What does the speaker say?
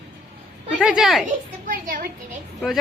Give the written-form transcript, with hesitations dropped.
কোথায় যায়? প্রজাপতি।